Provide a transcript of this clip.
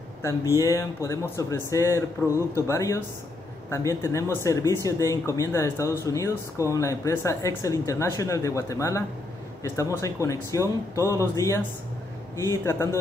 También podemos ofrecer productos varios. También tenemos servicios de encomienda de Estados Unidos con la empresa Excel International de Guatemala. Estamos en conexión todos los días y tratando.